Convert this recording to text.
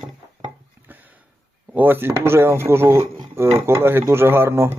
Ось, і дуже, я вам скажу, колеги, дуже гарно.